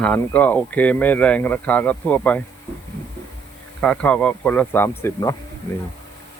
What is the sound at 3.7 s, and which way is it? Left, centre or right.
Speech, centre.